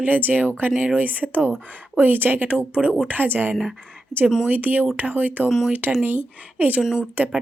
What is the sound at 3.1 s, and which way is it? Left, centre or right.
Speech, right.